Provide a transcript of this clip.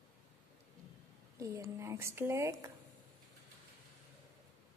Here next leg.